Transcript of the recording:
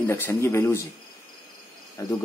ꯏꯟꯗꯛꯁꯟꯒꯤ ꯚꯦꯂꯨꯁꯦ꯫ ꯑꯗꯨꯒ।